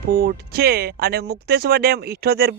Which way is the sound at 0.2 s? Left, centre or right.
Right.